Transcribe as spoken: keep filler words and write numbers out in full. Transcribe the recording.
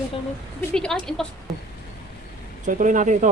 Video ay in post. So ituloy natin ito.